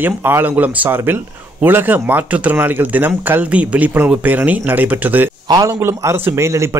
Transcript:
ஆலங்குளம் சார்பில் உலக மாற்றுத்திறனாளிகள் தினம் கல்வி விழிப்புணர்வு பேரணி நடைபெற்றது. ஆலங்குளம் அரசு மேல்நிலைப்.